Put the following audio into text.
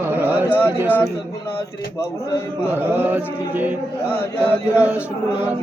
महाराज की जय. सद्गुरुनाथ श्री भाऊसाहेब महाराज की जय. राजाधिराज. सद्गुरुनाथ.